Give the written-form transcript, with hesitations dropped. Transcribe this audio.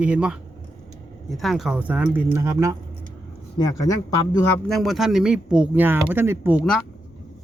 เห็นบ่ นี่ทางเข้าสนามบินนะครับเนาะ เนี่ยก็ยังปรับอยู่ครับ ยังบ่ทันได้มีปลูกหญ้าบ่ทันได้ปลูกเนาะ